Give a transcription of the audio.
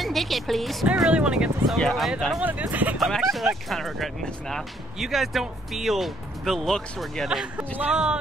Ticket, please. I really want to get this over with. I don't want to do this anymore. I'm actually kind of regretting this now. You guys don't feel the looks we're getting. Long.